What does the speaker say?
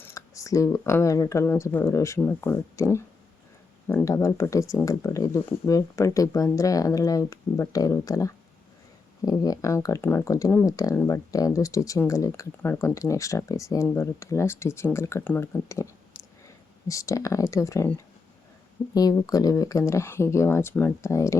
Sleeve ಅವೆರಡರಲ್ಲಿ ಒಂದು ಸ್ವಲ್ಪ variation ಮಾಡ್ಕೊಂಡಿರ್ತೀನಿ. Double ಪಟ್ಟಿ, ಸಿಂಗಲ್ ಪಟ್ಟಿ. ಇದು ಬೆಡ್ ಪಟ್ಟಿ ಬಂದರೆ ಅದರಲ್ಲೇ ಬಟ್ಟೆ ಇರುತ್ತಲ್ಲ, ಹೀಗೆ ಕಟ್ ಮಾಡ್ಕೊತೀನಿ. ಮತ್ತು ನನ್ನ ಬಟ್ಟೆ ಅದು ಸ್ಟಿಚಿಂಗಲ್ಲಿ ಕಟ್ ಮಾಡ್ಕೊತೀನಿ. ಎಕ್ಸ್ಟ್ರಾ ಪೀಸ್ ಏನು ಬರುತ್ತಲ್ಲ, ಸ್ಟಿಚಿಂಗಲ್ಲಿ ಕಟ್ ಮಾಡ್ಕೊತೀನಿ. ಇಷ್ಟೇ ಆಯಿತು ಫ್ರೆಂಡ್. ನೀವು ಕಲಿಬೇಕಂದ್ರೆ ಹೀಗೆ ವಾಚ್ ಮಾಡ್ತಾಯಿರಿ.